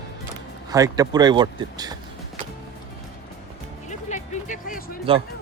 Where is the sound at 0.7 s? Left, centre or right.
Centre.